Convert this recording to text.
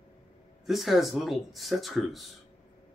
This has little set screws.